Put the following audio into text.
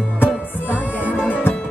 Put the spark out.